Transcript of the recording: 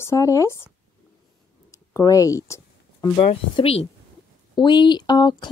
Usar es crate. Number 3. We are.